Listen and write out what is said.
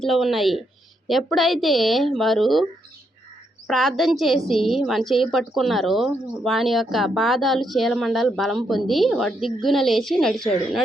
ఉన్నాయి. ఎప్పుడైతే వారు ప్రార్థన చేసి వాని చేయి పట్టుకున్నారో వాని యొక్క పాదాలు చీలమండలు బలం పొంది వాడు దిగ్గున లేచి నడిచాడు.